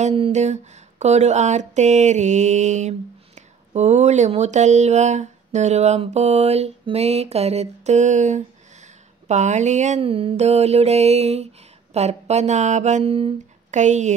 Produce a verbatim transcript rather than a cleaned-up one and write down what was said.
வந்து கொடு ஆர்த்தேரி. ஊழு முதல்வ நுருவம்போல் மெய் கருத்து பாழியந்தோளுடை பற்பநாபன் கையில்.